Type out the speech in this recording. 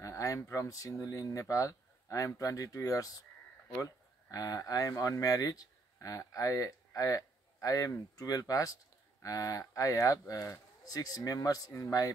I am from Sindhuli in Nepal. I am 22 years old. I am unmarried. I am 12 past. I have 6 members in my